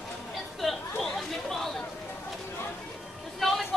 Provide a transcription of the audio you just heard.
It's the school of McFarland. There's no.